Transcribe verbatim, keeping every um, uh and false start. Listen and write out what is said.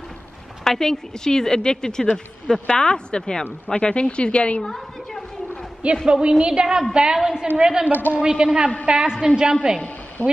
I think she's addicted to the, the fast of him. Like, I think she's getting... Yes, but we need to have balance and rhythm before we can have fast and jumping. We